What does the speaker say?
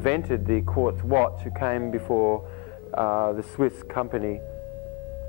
Invented the quartz watch, who came before the Swiss company.